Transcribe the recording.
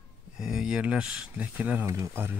Yerler, lekeler arıyor.